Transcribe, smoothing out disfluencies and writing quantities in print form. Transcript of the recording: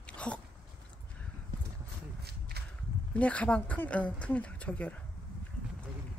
헉. 내 가방 큰 저기라.